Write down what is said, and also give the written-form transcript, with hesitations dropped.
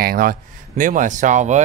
Thôi. Nếu mà so với